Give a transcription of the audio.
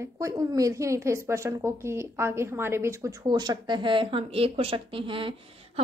कोई उम्मीद ही नहीं था इस पर्सन को कि आगे हमारे बीच कुछ हो सकता है, हम एक हो सकते हैं।